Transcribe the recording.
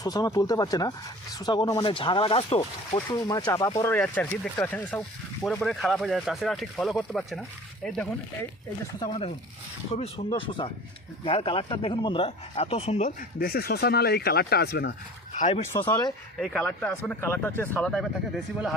শসাগুলো তুলতে পারছে না। শসাগুলো মানে ঝাঁকড়া গাছ তো প্রচুর মানে চাপা পড়ে যাচ্ছে আর কি, দেখতে পাচ্ছেন এসব পরে পরে খারাপ হয়ে যায়, চাষিরা ঠিক ফলো করতে পারছে না। এই দেখুন, এই যে শসাগুলো দেখুন, খুবই সুন্দর শসা। গায়ের কালারটা দেখুন বন্ধুরা, এত সুন্দর। দেশি শসা নাহলে এই কালারটা আসবে না, হাইব্রিড শসা হলে এই কালারটা আসবে না। কালারটা হচ্ছে সাদা টাইপের থাকে, দেশি বলে।